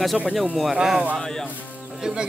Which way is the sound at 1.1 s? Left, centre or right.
Centre.